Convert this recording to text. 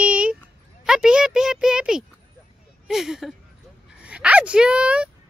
Happy happy happy happy. Aju.